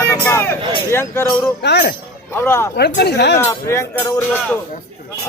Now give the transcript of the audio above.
ನಮ್ಮ ಪ್ರಿಯಾಂಕರವರು, ಅವರ ಪ್ರಿಯಾಂಕರವರು ಇವತ್ತು.